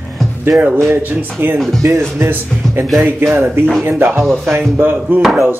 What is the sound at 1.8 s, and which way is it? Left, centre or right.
Speech, right.